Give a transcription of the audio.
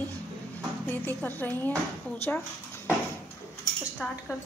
दीदी कर रही हैं पूजा। स्टार्ट कर।